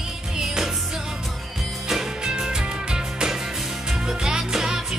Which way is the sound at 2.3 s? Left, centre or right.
Centre.